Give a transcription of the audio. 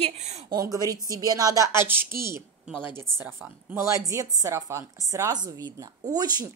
Он говорит, тебе надо очки. Молодец, сарафан. Молодец, сарафан. Сразу видно. Очень.